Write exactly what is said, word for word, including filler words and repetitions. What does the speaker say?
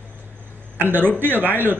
அந்த ரொட்டியை வாயில.